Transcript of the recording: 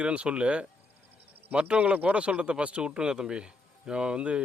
சொல்லு. மற்றவங்களை குறை சொல்கிறத ஃபஸ்ட்டு விட்ருங்க தம்பி. நான் வந்து.